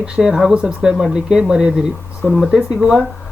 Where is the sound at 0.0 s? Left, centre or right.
Centre.